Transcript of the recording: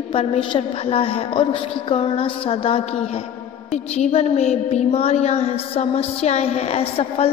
परमेश्वर भला है और उसकी करुणा सदा की है। जीवन में बीमारियां हैं, समस्याएं हैं, असफल।